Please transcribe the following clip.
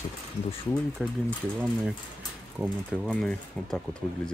Тут душевые кабинки, ванные комнаты, ванные. Вот так вот выглядит.